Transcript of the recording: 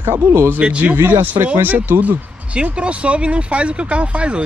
Cabuloso, ele divide as frequências tudo. Tinha um crossover e não faz o que o carro faz hoje.